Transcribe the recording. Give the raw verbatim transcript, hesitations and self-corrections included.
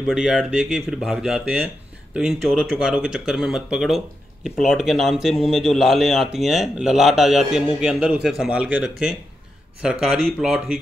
बड़ी ऐड दे के फिर भाग जाते हैं। तो इन चोरों चुकारों के चक्कर में मत पकड़ो। ये प्लॉट के नाम से मुंह में जो लालें आती हैं, ललाट आ जाती है मुंह के अंदर, उसे संभाल के रखें। सरकारी प्लॉट ही।